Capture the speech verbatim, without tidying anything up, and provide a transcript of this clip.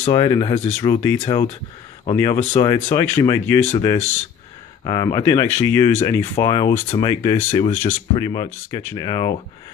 Side, and it has this real detailed on the other side. So I actually made use of this. Um, I didn't actually use any files to make this. It was just pretty much sketching it out.